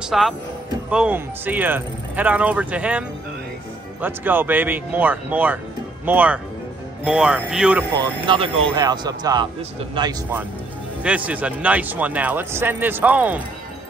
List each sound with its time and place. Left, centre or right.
0.0 s speech: centre
7.9 s speech: centre
11.0 s speech: centre